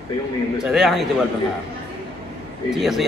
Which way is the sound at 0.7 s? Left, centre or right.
Centre.